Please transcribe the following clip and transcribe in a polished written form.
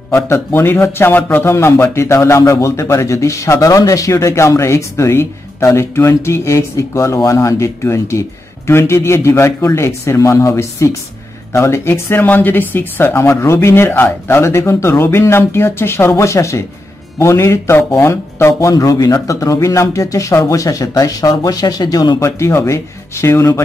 অর্থাৎ পনির হচ্ছে আমার প্রথম নাম্বারটি। তাহলে আমরা বলতে পারি যদি সাধারণ রেশিওটাকে আমরা এক্স ধরি তাহলে 20x equal 120, 20 দিয়ে ডিভাইড করলে এক্স এর মান হবে 6। তাহলে এক্স এর মান যদি 6 হয় আমার রবিনের আয়, তাহলে দেখুন তো রবিন নামটি হচ্ছে সর্বশেষে, পনির তপন, তপন রবিন, অর্থাৎ রবিন নামটি হচ্ছে সর্বশেষে, তাই সর্বশেষে যে অনুপাতটি হবে সেই অনুপাত।